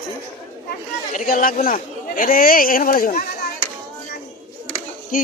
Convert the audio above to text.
এটা কি আর লাগবে না? এটা এখানে বলেছি। কি?